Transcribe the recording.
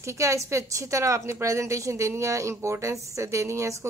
ठीक है, इस पर अच्छी तरह आपने प्रेजेंटेशन देनी है, इंपॉर्टेंस देनी है इसको।